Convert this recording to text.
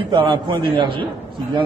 Par un point d'énergie qui vient.